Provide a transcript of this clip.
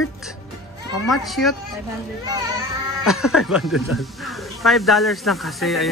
How much yun? $500. $500. $5 lang kasi.